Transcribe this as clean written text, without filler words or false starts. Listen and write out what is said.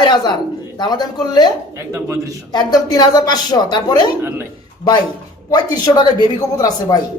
4000। দামাদামি করলে একদম 3500। একদম 3500। তারপরে আর নাই। ভাই, 3500 টাকায় বেবি কবুতর আছে ভাই।